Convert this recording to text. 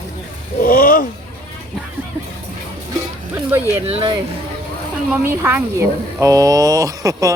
โอ้ มันบ่เย็นเลย มันบ่มีทางเย็น โอ้